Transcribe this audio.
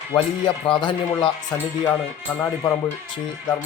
വലിയ പ്രാധാന്യമുള്ള സന്നിധിയാണ് കണ്ണാടിപ്പറമ്പ് ശ്രീ ധർമ്മ.